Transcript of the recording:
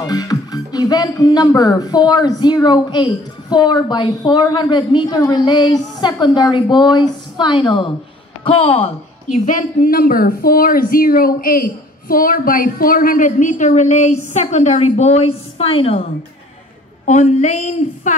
Event number 408, 4x400 meter relay secondary boys final. Call event number 408, 4x400 meter relay secondary boys final. On lane 5.